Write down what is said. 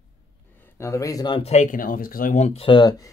Now the reason I'm taking it off is because I want to